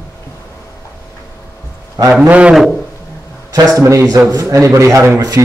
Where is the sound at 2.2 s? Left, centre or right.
Centre.